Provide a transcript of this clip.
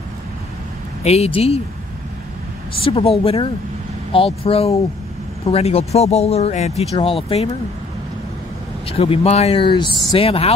AD, Super Bowl winner, All-Pro, perennial Pro Bowler, and future Hall of Famer. Jakobi Meyers, Sam Howell.